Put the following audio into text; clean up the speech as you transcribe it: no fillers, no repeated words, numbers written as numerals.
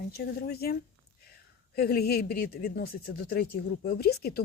Друзі. Хеглі Гейбрід відноситься до третьої групи обрізки, тому